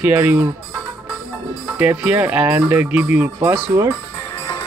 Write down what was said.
Tap here and give your password.